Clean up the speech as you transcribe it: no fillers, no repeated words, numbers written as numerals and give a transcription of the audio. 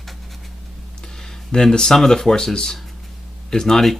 Then the sum of the forces is not equal.